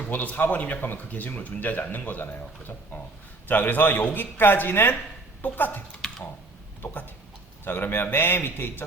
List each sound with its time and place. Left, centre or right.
0.0 s a woman's voice: left
6.8 s a woman's voice: left